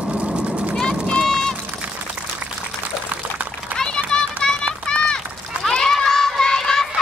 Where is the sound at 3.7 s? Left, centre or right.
Left.